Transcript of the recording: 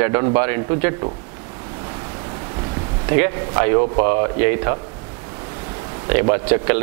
Z1 bar into Z2। ठीक है, I hope यही था, एक बार चेक कर।